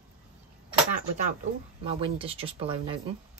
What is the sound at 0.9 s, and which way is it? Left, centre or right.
Speech, right.